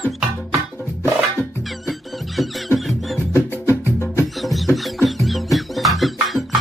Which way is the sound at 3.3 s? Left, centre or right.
Left.